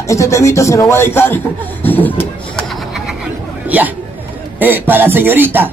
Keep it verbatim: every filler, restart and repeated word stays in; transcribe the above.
Este temita se lo voy a dedicar. Ya. Eh, para la señorita.